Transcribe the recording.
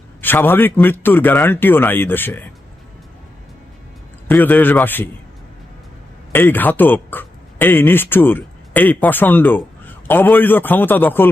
স্বাভাবিক মৃত্যুর গ্যারান্টিও নাই দেশে। প্রিয় দেশবাসী, এই ঘাতক, এই নিষ্ঠুর, এই পাষণ্ড অবৈধ ক্ষমতা দখল।